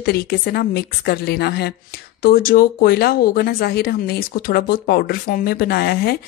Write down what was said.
तरीके से ना मिक्स कर लेना है। तो जो कोयला होगा ना, जाहिर हमने इसको थोड़ा बहुत पाउडर फॉर्म में बनाया है।